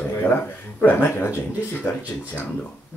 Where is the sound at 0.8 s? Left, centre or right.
Left.